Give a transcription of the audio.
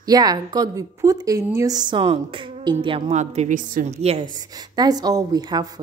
Yeah, God will put a new song in their mouth very soon. Yes, that's all we have for.